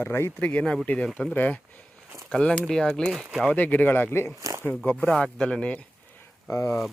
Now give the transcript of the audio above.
ರೈತರಿಗೆ ಏನಾಗ್ಬಿಟ್ಟಿದೆ ಅಂತಂದರೆ, ಕಲ್ಲಂಗಡಿ ಆಗಲಿ ಯಾವುದೇ ಗಿಡಗಳಾಗಲಿ ಗೊಬ್ಬರ ಹಾಕ್ದಲೇ.